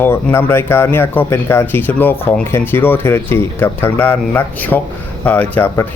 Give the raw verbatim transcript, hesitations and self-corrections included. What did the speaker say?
นำรายการเนี่ยก็เป็นการชิงแชมป์โลกของเคนชิโร่เทราจิกับทางด้านนักชกเอ่อจากประเท